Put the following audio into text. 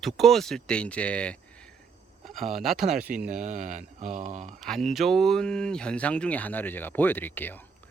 두꺼웠을 때 이제 나타날 수 있는 안 좋은 현상 중에 하나를 제가 보여드릴게요.